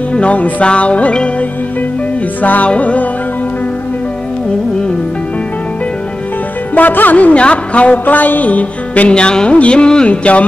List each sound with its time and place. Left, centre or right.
0.1 s music: left
0.7 s speech: left
2.4 s a woman's voice: left
2.7 s music: left
6.7 s a woman's voice: left
8.0 s a woman's voice: left
9.1 s music: left